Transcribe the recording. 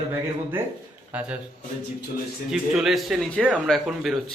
ব্যাগের মধ্যে। আচ্ছা, জিপ চলে এসেছে। জিপ চলে এসছে নিচে, আমরা এখন বেরোচ্ছি।